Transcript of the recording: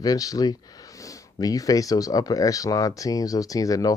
Eventually, when you face those upper echelon teams, those teams that know